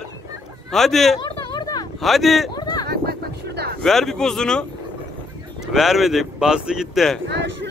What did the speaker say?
Hadi. Orada orada. Hadi. Orada. Bak bak bak şurada. Ver bir pozunu. Vermedi. Bastı gitti.